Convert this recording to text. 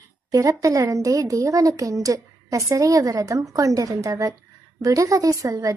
பிறப்பிலிருந்தே தேவனுக்கென்று நசரேய விரதம் கொண்டிருந்தவன். விடுகதை சொல்வது.